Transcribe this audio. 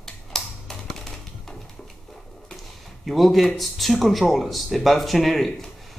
You will get two controllers, they're both generic.